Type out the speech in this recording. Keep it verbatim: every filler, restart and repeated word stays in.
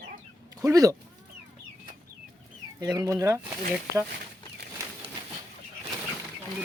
খুলবি তো? এই দেখুন বন্ধুরা, গেটটা।